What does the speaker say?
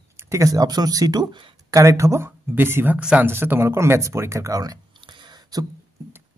ঠিক আছে, option চিটো correct হ'ব, বেছিভাগ চান্স আছে তোমালোকৰ মেথছ পৰীক্ষাৰ কাৰণে। চ'।